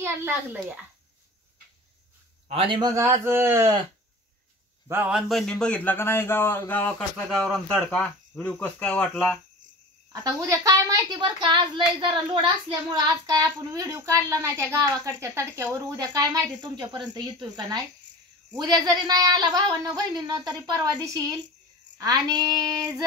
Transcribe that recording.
यायला लागलं या. आणि मग आज भावान बहिणी बघितला का नाही गावाकडचा गावरान तडका व्हिडिओ कस काय वाटला? आता उद्या काय माहिती बरं का, आज लय जरा लोड असल्यामुळं आज काय आपण व्हिडिओ काढला नाही त्या गावाकडच्या तडक्यावर. उद्या काय माहिती तुमच्यापर्यंत येतोय का नाही. उद्या जरी नाही आला भावांना बहिणींना तरी परवा दिवशी येईल. आणि.